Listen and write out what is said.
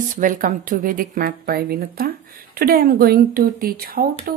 Welcome to Vedic Math by Vinutha. Today I am going to teach how to